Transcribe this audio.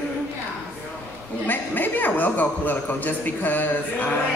Maybe I will go political just because I